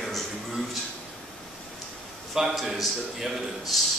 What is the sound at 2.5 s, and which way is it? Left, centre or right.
A man's voice, centre.